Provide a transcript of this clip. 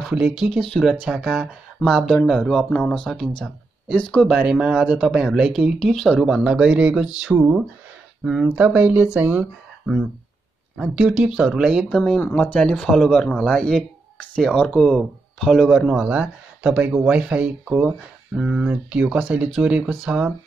आफूले के के सुरक्षाका मापदण्डहरू अपनाउन सकिन्छ, यसको बारेमा आज तपाईहरुलाई केही टिप्सहरू भन्न गइरहेको छु। तपाईले चाहिँ त्यो टिप्सहरूलाई एकदमै मजाले फलो गर्नुहोला, एक से अर्को फलो गर्नुहोला। तपाईको वाइफाईको त्यो कसैले चोरेको छ।